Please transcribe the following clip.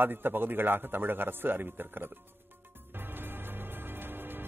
பாதித்த பகுதிகளாக தமிழக அரசு அறிவித்திருக்கிறது.